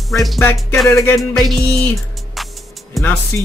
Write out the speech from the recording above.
Right back at it again, baby. And I'll see